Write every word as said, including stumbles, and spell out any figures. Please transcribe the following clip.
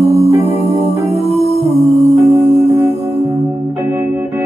(no speech)